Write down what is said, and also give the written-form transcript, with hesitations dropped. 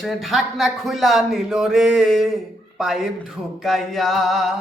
ঢাকনা খুইলা নিল রে পাইপ ঢুকাইয়া।